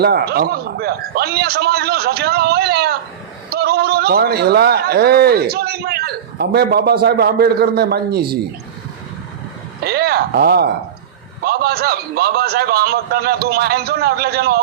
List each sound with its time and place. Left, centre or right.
0.0 s a man's voice: right
9.8 s a man's voice: right